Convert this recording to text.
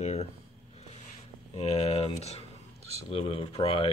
There. And just a little bit of a pry.